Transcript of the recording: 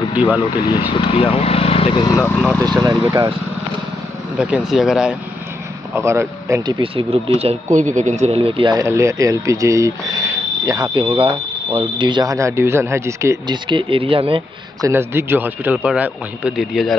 D वालों के लिए शूट किया हूँ। लेकिन north eastern railway का वैकेंसी अगर आए, अगर NTPC group D चाहे कोई भी वैकेंसी रेलवे की आए, LA ALP JE यहाँ पे होगा। और जहाँ जहाँ डिवीज़न है, जिसके जिसके एरिया में से नज़दीक जो हॉस्पिटल पड़ रहा है वहीं पे दे दिया जा रहा है।